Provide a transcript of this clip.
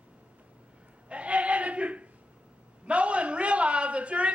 And if you know and realize that you're in